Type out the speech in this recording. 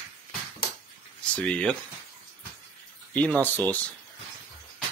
Свет и насос.